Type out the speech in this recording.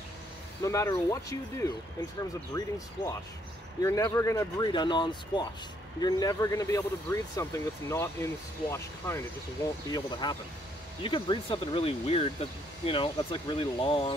No matter what you do in terms of breeding squash, you're never going to breed a non-squash. You're never going to be able to breed something that's not in squash kind. It just won't be able to happen. You could breed something really weird that, you know, that's like really long.